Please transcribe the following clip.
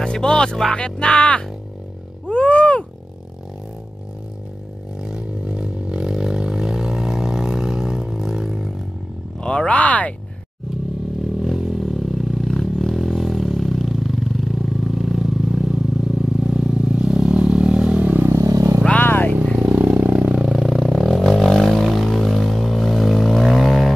Si boss, umakit na! Woo! Alright! Right.